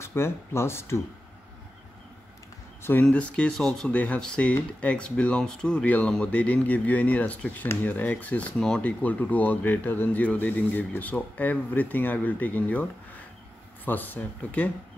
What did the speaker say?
Square plus 2. So in this case also they have said x belongs to real number. They didn't give you any restriction here. X is not equal to 2 or greater than 0. They didn't give you. So everything I will take in your first set. Okay.